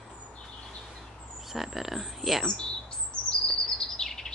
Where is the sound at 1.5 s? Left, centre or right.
Centre.